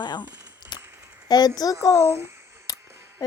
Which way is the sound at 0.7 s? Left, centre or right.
Left.